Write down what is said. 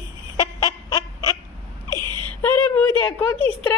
अरे मुंह देखो किस तरह।